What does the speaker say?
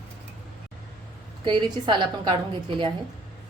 कैरीची साल आपण काढून घेतलेली आहे.